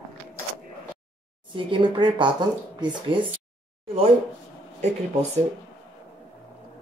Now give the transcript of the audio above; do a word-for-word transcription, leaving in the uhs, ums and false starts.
Si i kemi prerë patën, pjesë pjesë, fillojmë e kriposim.